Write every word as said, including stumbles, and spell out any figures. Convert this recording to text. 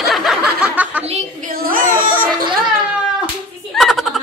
Link below! Hello!